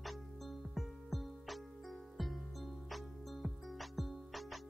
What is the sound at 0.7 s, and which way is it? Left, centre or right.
Music, centre.